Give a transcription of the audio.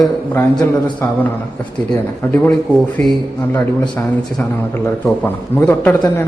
ബ്രാഞ്ചുള്ളൊരു സ്ഥാപനമാണ്, കഫ്തീരിയാണ്. അടിപൊളി കോഫി, നല്ല അടിപൊളി സാൻഡ്വിച്ച് സാധനങ്ങളൊക്കെ ഉള്ള ഷോപ്പാണ്. നമുക്ക് തൊട്ടടുത്ത് തന്നെയാണ്.